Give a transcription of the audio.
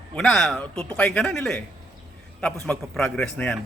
Una, tutukayin ka na nila eh. Tapos magpa-progress na yan.